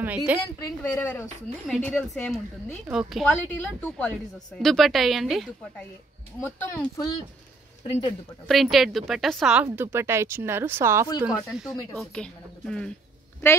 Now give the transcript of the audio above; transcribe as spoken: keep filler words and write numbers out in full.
అయితే design print వేరే వేరే వస్తుంది, మెటీరియల్ సేమ్ ఉంటుంది. ఓకే. క్వాలిటీలో టూ క్వాలిటీస్ వస్తాయి. దుపట్టా అండి? దుపట్టా మొత్తం full printed dupatta. Printed dupatta, soft dupatta ఇచ్చున్నారు. సాఫ్ట్ ఉంది. Full Cotton two metres. Okay. Price.